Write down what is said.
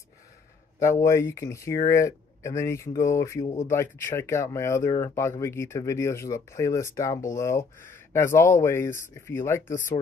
That way you can hear it, and then you can go, if you would like to check out my other Bhagavad Gita videos, there's a playlist down below. And as always, if you like this sort